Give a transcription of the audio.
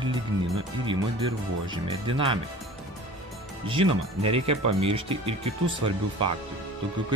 Lignino irimo dirvožemyje dinamiką. Žinoma, nereikia pamiršti ir kitų svarbių faktorių, tokių kaip